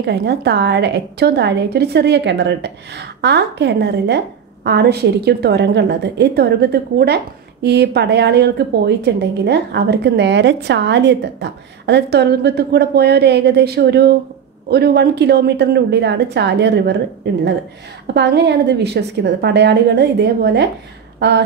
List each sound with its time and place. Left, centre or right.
0.0 s a woman's voice: right
18.0 s a woman's voice: right